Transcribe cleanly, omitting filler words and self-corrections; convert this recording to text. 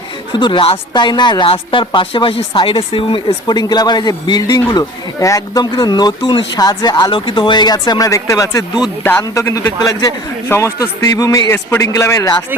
শুধু রাস্তায় না, রাস্তার পাশাপাশি সাইডে শ্রীভূমি স্পোর্টিং ক্লাবের যে বিল্ডিংগুলো একদম কিন্তু নতুন সাজে আলোকিত হয়ে গেছে, আমরা দেখতে পাচ্ছি। দুর্দান্ত কিন্তু দেখতে লাগছে সমস্ত শ্রীভূমি স্পোর্টিং ক্লাবের রাস্তা।